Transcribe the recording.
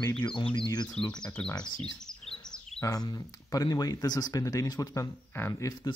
Maybe you only needed to look at the knife sheath. But anyway, this has been the Danish Woodsman, and if this